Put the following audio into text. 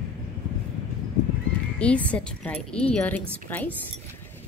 ಈ earrings price.